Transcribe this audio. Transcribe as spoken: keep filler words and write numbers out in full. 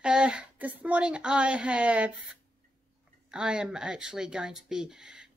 Uh, this morning I have, I am actually going to be